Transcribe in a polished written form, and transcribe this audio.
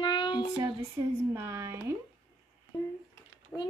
And so this is mine.